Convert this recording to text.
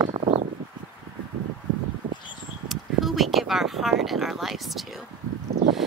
Who we give our heart and our lives to.